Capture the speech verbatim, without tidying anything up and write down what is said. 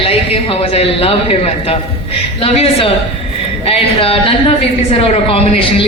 Like him, how much I love him ಅಂತ. Love you, sir. And ನನ್ನ V P sir ಅವರ combination.